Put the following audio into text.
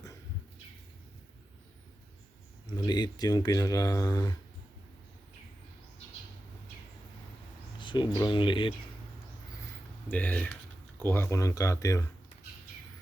Maliit yung pinaka, sobrang liit. De, kuha ko ng cutter.